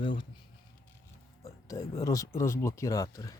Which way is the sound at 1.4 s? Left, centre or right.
Centre.